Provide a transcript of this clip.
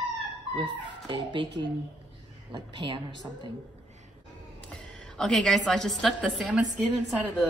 with a baking like pan or something. Okay guys, so I just stuck the salmon skin inside of the